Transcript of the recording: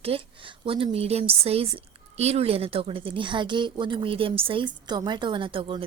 ಒಂದು medium size ಈರುಳ್ಳಿಯನ್ನು ತೊಗೊಂಡಿದ್ದೀನಿ, ಹಾಗೆ ಒಂದು ಮೀಡಿಯಮ್ ಸೈಜ್ ಟೊಮೆಟೊವನ್ನು ತೊಗೊಂಡಿದ್ದೀನಿ.